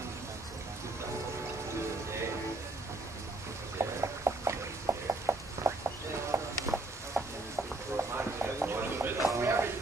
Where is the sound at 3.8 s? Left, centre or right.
Right.